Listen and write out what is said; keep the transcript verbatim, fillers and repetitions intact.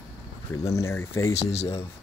Preliminary phases of